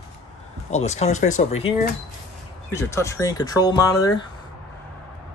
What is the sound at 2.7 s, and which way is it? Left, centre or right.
Speech, centre.